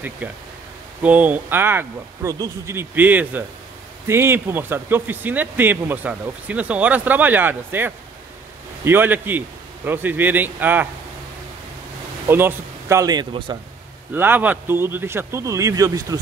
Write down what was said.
Com água, produtos de limpeza, tempo, moçada, que oficina é tempo, moçada. Oficina são horas trabalhadas, certo? E olha aqui, para vocês verem o nosso talento, moçada. Lava tudo, deixa tudo livre de obstrução.